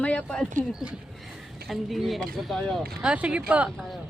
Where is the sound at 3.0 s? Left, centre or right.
Centre.